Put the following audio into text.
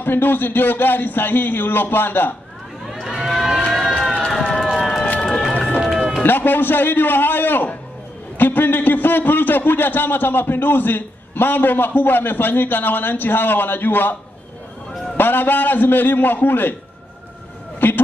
Mapinduzi ndio gari sahihi ulilopanda. Na kwa ushahidi wa hayo, kipindi kifupi ulichokuja Chama cha Mapinduzi, mambo makubwa yamefanyika na wananchi hawa wanajua. Barabara zimelimwa kule.